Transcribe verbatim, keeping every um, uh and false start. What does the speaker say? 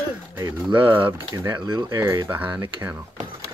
They love in that little area behind the kennel.